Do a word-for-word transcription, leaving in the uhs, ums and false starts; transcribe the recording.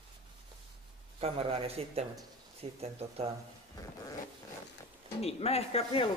Kameraan ja sitten, sitten tota... Niin, mä ehkä vielä.